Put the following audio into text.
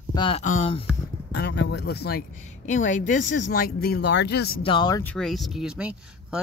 But I don't know what it looks like. Anyway, this is like the largest Dollar Tree, excuse me.